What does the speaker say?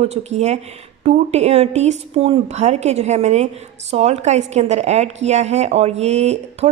हो चुकी है। 2 टीस्पून भर के जो है मैंने सॉल्ट का इसके अंदर ऐड किया है और ये थोड़ा।